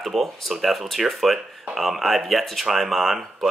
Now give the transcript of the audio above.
So adaptable to your foot. I've yet to try them on, but